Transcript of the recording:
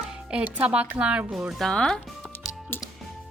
Evet, tabaklar burada.